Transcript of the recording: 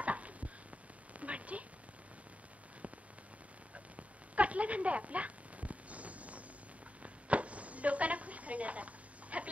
म्हणजे कसला धंदा आहे आपला? लोकांना खुश करण्याचा.